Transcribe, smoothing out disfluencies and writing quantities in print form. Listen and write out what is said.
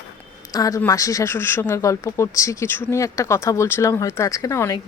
আর মাসি শাশুড়ির সঙ্গে গল্প করছি, কিছু নিয়ে একটা কথা বলছিলাম হয়তো। আজকে না অনেক।